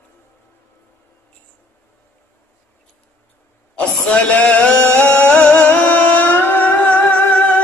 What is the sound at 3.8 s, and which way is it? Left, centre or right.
Music, centre.